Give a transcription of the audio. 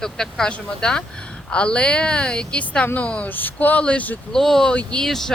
Так кажемо, да? Але якісь там, ну, школи, житло, їжа.